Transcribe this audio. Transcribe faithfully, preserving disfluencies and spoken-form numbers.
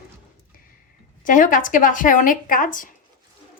যাই হোক, আজকে বাসায় অনেক কাজ।